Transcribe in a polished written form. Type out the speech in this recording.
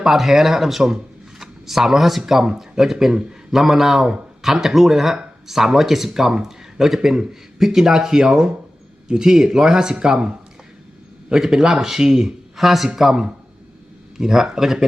ปลาแท้นะฮะท่านผู้ชม 350 กรัม แล้วจะเป็นน้ำมะนาวคั้นจากลูกเลยนะฮะ370 กรัม แล้วจะเป็นพริกจินดาเขียวอยู่ที่ 150 กรัม แล้วจะเป็นรากผักชี 50 กรัม นี่นะฮะแล้วก็จะเป็น